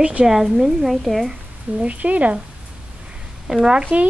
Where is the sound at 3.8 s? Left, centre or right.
Right.